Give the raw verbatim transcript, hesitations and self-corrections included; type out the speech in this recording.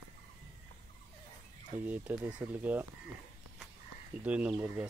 এই যে এটা হচ্ছে দুই নম্বর ব্যাচ।